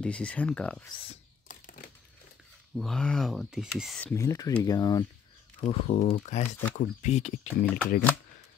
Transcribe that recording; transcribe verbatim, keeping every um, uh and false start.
This is handcuffs. Wow, this is military gun. হো হো guys, দেখো, বিগ একটি মিলিটারি গান।